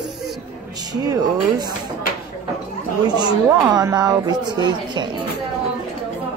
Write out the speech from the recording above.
Choose which one I'll be taking.